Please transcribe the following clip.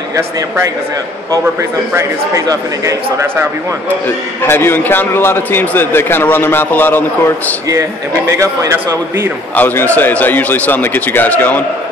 Yesterday in practice, and hard work pays off in practice, pays off in the game, so that's how we won. Have you encountered a lot of teams that kind of run their mouth a lot on the courts? Yeah, and we make up for it. That's why we beat them. I was going to say, is that usually something that gets you guys going?